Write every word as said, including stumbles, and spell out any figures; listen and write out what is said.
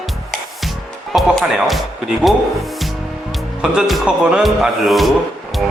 뻑뻑하네요. 그리고 건전지 커버는 아주 어,